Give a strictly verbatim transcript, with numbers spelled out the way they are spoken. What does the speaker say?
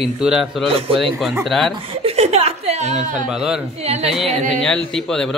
Pintura solo lo puede encontrar en El Salvador. Enseña, enseña el tipo de brocha.